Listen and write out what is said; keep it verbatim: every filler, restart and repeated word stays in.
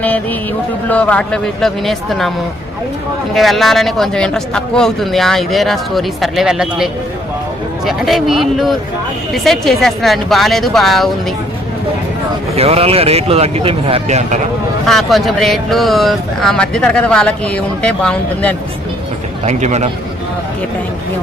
అనేది యూట్యూబ్లో వాటిలో వీటిలో వినేస్తున్నాము. ఇంకా వెళ్ళాలని కొంచెం ఇంట్రెస్ట్ తక్కువ అవుతుంది. ఆ, ఇదేనా స్టోరీ, సర్లే వెళ్ళొచ్చులే చే- అంటే వీళ్ళు డిసైడ్ చేసేస్తున్నారండి, బాగాలేదు బాగుంది. ఓవరాల్గా రేట్లు తగ్గితే మీరు హ్యాపీ అంటారా? ఆ, కొంచెం రేట్లు ఆ మధ్య తరగతి వాళ్ళకి ఉంటే బాగుంటుంది అనిపిస్తుంది. Okay, thank you madam. Okay, thank you.